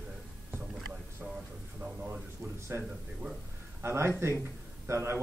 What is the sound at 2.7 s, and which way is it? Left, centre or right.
A man's voice, right.